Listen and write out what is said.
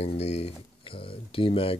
The Demag.